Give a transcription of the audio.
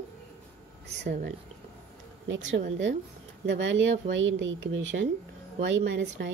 7. Next வந்து the value of y in the equation y minus 9.